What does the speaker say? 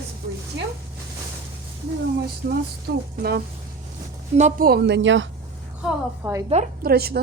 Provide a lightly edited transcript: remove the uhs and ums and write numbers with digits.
Збиті. Дивимось наступне наповнення Халафайдер. До речі,